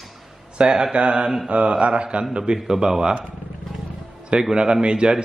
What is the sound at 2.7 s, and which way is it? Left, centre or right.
Speech, centre.